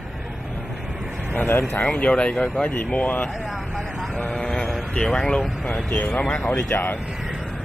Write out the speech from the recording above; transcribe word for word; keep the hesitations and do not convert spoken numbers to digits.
À, để em sẵn vô đây coi có gì mua à, chiều ăn luôn, à, chiều nó má khỏi đi chợ.